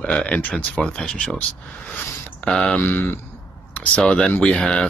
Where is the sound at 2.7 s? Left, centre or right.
Left.